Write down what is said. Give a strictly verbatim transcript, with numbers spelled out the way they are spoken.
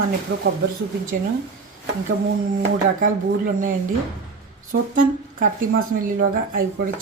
మొన్న ఎప్పుడో కొబ్బరి చూపించాను. ఇంకా మూడు మూడు రకాల బూరెలు ఉన్నాయండి. చూస్తాను, కార్తీక మాసం వెళ్ళేలోగా అవి కూడా.